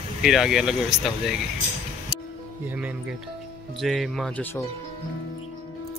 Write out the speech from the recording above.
फिर आगे अलग व्यवस्था हो जाएगी। यह मेन गेट, जय माँ जसोल।